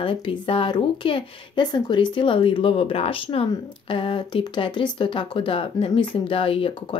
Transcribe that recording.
Lepi za ruke. Ja sam koristila Lidlovo brašno, tip 400, tako da ne, mislim da iako.